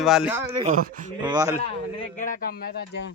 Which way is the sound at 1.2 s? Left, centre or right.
Centre.